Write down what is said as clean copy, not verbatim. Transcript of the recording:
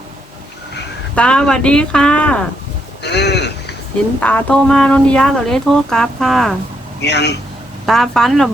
ตาสวัสดีค่ะ เออ เห็นตาโทรมานนทิยาก็เลยโทรกลับค่ะ เมียน ตาฝันเหรอ